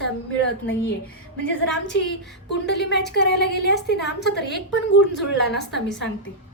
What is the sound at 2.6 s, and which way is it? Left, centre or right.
A woman's voice, left.